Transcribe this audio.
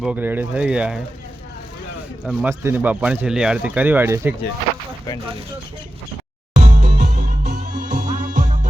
ભોગ રેડી થઈ ગયા છે. મસ્તીની બાપાની છેલ્લી આરતી કરી વાળી. ઠીક છે, કન્ટિન્યુ.